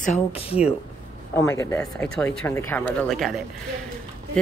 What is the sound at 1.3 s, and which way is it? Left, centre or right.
Speech, centre.